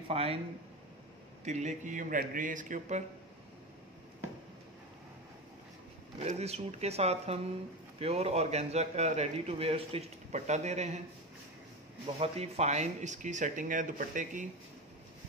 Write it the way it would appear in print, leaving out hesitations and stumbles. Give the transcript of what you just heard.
Fine तिल्ले की embroidery है इसके ऊपर। इस सूट के साथ हम प्योर ऑर्गेन्जा का ready to wear stitch दुपट्टा दे रहे हैं। बहुत ही फाइन इसकी सेटिंग है दुपट्टे की।